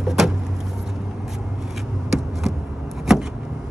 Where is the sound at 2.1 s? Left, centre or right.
Centre.